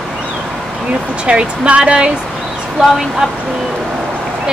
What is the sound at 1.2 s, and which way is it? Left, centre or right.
Speech, right.